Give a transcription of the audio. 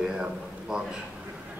Have lunch.